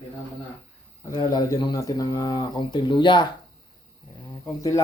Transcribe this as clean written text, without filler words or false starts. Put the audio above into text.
Hindi naman na. Ano, lalagyan ho natin ng kaunting luya. Eh, kaunti lang.